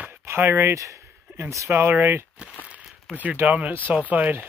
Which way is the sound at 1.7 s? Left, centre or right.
Right.